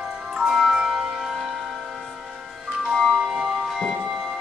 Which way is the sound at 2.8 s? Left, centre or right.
Centre.